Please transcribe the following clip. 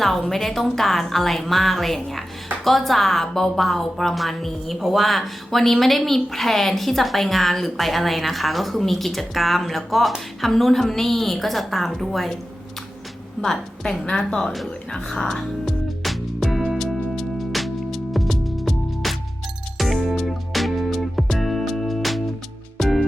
เราไม่ได้ต้องการอะไรมากอะไรอย่างเงี้ย ก็จะเบาๆประมาณนี้ เพราะว่าวันนี้ไม่ได้มี plan ที่จะไปงานหรือไปอะไรนะคะ ก็คือมีกิจกรรมแล้วก็ทำนู่นทำนี่ก็จะตามด้วย บัตรแต่งหน้าต่อเลยนะคะ